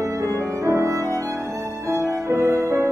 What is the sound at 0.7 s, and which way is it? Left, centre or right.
Music, right.